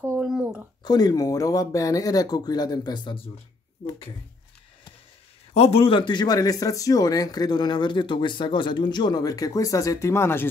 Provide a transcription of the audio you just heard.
Col muro. Con il muro, va bene. Ed ecco qui la tempesta azzurra. Ok. Ho voluto anticipare l'estrazione, credo non aver detto questa cosa di un giorno, perché questa settimana ci